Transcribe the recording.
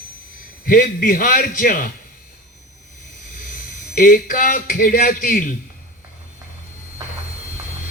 हे बिहारच्या एका खेड्यातील.